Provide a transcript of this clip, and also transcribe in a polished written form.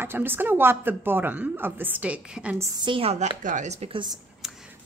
I'm just going to wipe the bottom of the stick and see how that goes, because